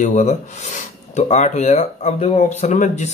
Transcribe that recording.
हुआ था, तो 8 हो जाएगा। अब देखो ऑप्शन में जिस।